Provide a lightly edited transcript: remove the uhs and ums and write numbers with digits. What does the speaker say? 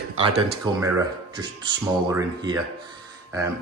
Identical mirror, just smaller in here.